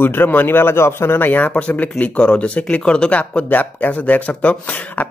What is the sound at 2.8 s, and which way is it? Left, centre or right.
Speech, centre.